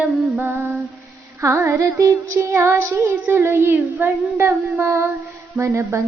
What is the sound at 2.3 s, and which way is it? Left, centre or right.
Child singing, right.